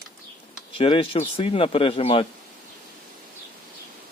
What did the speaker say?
Чересчур сильно пережимать.